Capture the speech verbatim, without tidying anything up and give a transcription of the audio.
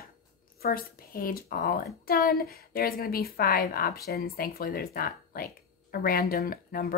First page all done. There's gonna be five options. Thankfully, there's not like a random number.